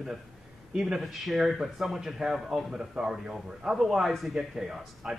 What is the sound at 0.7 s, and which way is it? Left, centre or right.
Speech, centre.